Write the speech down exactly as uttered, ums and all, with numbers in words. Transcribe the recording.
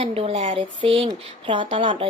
ดูแลเรซซิ่ง เพราะตลอดระ